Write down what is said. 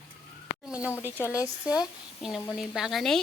মিনুমুনি চলে এসছে মিনুমুনির বাগানে।